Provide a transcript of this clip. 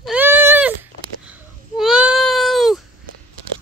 Wow!